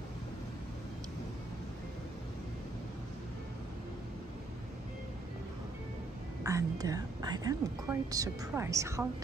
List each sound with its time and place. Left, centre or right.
6.4 s a woman's voice: centre